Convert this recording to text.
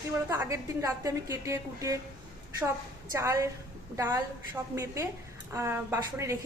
কি বলতো, আগের দিন রাতে আমি কেটে কুটে সব চাল ডাল সব মেপে বাসনে রেখে।